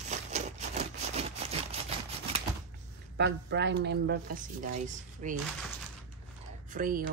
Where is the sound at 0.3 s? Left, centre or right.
Centre.